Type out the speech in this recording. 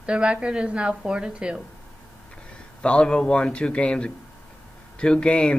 The record is now 4-2. Fowlerville won two games.